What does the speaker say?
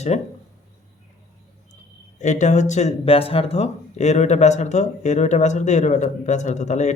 এটা হচ্ছে ব্যাসার্ধ, এরও এটা ব্যাসার্ধ, এরও এটা ব্যাসার্ধ, এরও এটা ব্যাসার্ধ। তাহলে।